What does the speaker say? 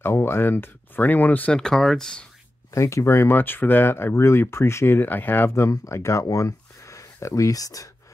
Oh, and for anyone who sent cards, thank you very much for that. I really appreciate it. I have them. I got one, at least.